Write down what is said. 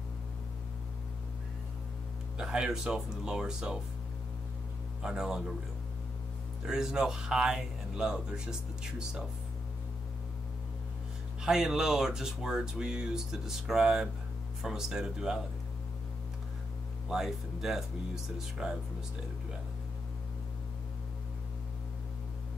The higher self and the lower self are no longer real. There is no high and low. There's just the true self. High and low are just words we use to describe from a state of duality. Life and death we use to describe from a state of duality.